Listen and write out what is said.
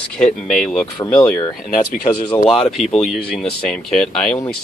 Kit may look familiar, and that's because there's a lot of people using the same kit. I only